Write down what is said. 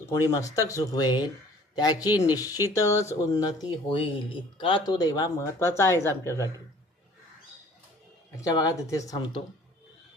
कोणी मस्तक झुकवेल त्याची निश्चितच उन्नती होईल. इतका तो देवा महत्त्वाचा आहेस आमच्यासाठी. आजच्या भागात इथेच थांबतो.